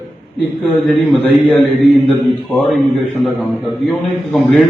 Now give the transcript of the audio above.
اک جیہڑی مدعی ہے لیڈی اندرجیت کور، امیگریشن دا کم کردی ہے، اوہنے اک کمپلینٹ۔